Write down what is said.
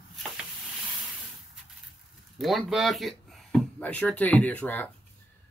One bucket, make sure I tell you this right.